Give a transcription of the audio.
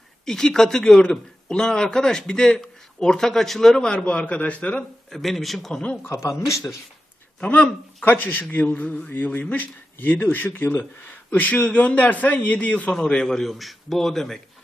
İki katı gördüm. Ulan arkadaş, bir de ortak açıları var bu arkadaşların. Benim için konu kapanmıştır. Tamam. Kaç ışık yılıymış? 7 ışık yılı. Işığı göndersen 7 yıl sonra oraya varıyormuş. Bu o demek.